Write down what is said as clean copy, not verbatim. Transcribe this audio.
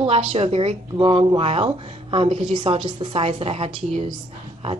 Will last you a very long while because you saw just the size that I had to use.